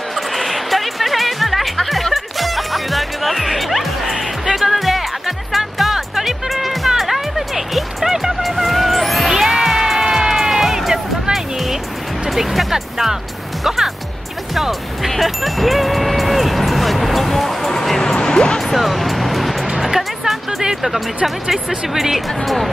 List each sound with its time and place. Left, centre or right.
0.1 s music: centre
9.3 s music: centre
14.5 s music: centre
18.0 s music: left
18.6 s music: centre
21.5 s speech: centre